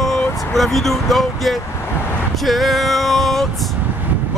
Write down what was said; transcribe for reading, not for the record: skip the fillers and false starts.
Whatever you do, don't get killed.